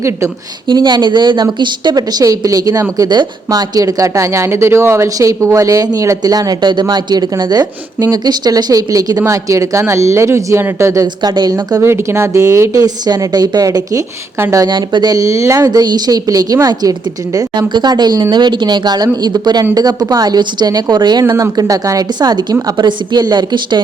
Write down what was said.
കിട്ടും. ഇനി ഞാനിത് നമുക്ക് ഇഷ്ടപ്പെട്ട ഷേപ്പിലേക്ക് നമുക്കിത് മാറ്റിയെടുക്കാം കേട്ടോ. ഞാനിതൊരു ഓവൽ ഷേപ്പ് പോലെ നീളത്തിലാണ് കേട്ടോ ഇത് മാറ്റിയെടുക്കുന്നത്. നിങ്ങൾക്ക് ഇഷ്ടമുള്ള ഷേപ്പിലേക്ക് ഇത് മാറ്റിയെടുക്കാം. നല്ല രുചിയാണ് കേട്ടോ ഇത്. കടയിൽ നിന്നൊക്കെ മേടിക്കണ അതേ ടേസ്റ്റാണ് കേട്ടോ ഈ പേടയ്ക്ക്. കണ്ടോ, ഞാനിപ്പോൾ ഇതെല്ലാം ഇത് ഈ ഷേപ്പിലേക്ക് മാറ്റിയെടുത്തിട്ടുണ്ട്. നമുക്ക് കടയിൽ നിന്ന് മേടിക്കണേക്കാളും ഇതിപ്പോൾ 2 കപ്പ് പാല് വെച്ചിട്ട് തന്നെ കുറേ എണ്ണം നമുക്ക് ഉണ്ടാക്കാനായിട്ട് സാധിക്കും. അപ്പോൾ റെസിപ്പി എല്ലാവർക്കും ഇഷ്ടമായി.